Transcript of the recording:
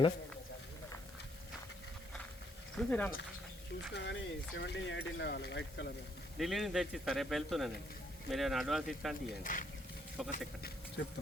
చూసిరా అన్న? చూసినా కానీ 17, 18 కావాలి, వైట్ కలర్. ఢిల్లీ నుంచి తెచ్చిస్తా, రేపు వెళ్తున్నా నేను. మీరు ఏమైనా అడ్వాన్స్ ఇస్తా అంటే ఇవ్వండి. ఒక సెకండ్. చెప్తాం.